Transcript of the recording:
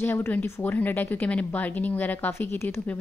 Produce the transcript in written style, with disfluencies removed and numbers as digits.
जो है वो 2400 है, क्योंकि मैंने बार्गेनिंग वगैरह काफ़ी की थी तो फिर।